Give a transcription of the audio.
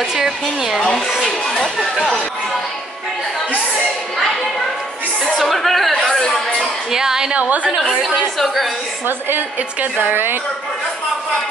What's your opinion? It's so much better than I thought it was gonna be. Yeah, I know. Wasn't it worth it? So gross. It's good though, right?